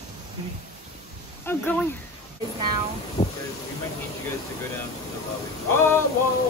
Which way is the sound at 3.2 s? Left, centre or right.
Centre.